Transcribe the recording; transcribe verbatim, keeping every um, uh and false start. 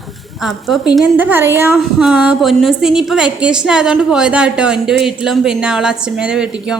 അപ്പോൾ പിന്നെ എന്താ പറയുക, പൊന്നൂസ് ഇനിയിപ്പോൾ വെക്കേഷൻ ആയതുകൊണ്ട് പോയതാ കേട്ടോ എന്റെ വീട്ടിലും പിന്നെ അവളെ അച്ഛമ്മേടെ വീട്ടിലേക്കും.